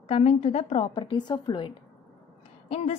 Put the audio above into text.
Coming to the properties of fluid. In this